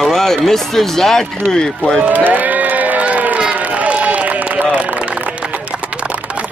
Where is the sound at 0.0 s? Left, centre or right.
Centre.